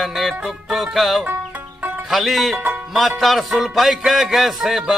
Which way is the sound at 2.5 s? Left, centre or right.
Right.